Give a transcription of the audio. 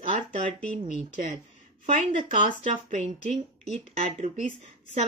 Are 13 meter. Find the cost of painting it at rupees.